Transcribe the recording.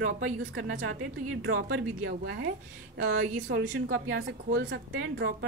Dropper use करना चाहते हैं तो ये ड्रॉपर भी दिया हुआ है। ये सॉल्यूशन को आप यहाँ से खोल सकते हैं, ड्रॉपर।